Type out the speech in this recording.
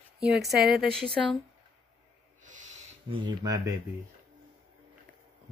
You excited that she's home? My baby.